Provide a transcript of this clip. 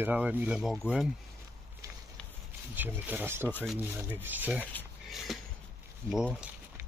Zbierałem ile mogłem. Idziemy teraz trochę inne miejsce, bo